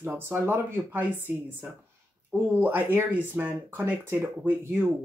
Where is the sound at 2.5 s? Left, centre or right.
Right.